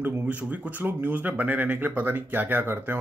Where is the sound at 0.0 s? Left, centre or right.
Right.